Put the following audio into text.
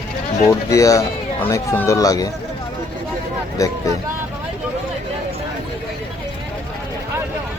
Boat দিয়া অনেক সুন্দর লাগে দেখতে।